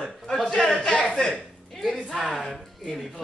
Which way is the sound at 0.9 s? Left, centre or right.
Left.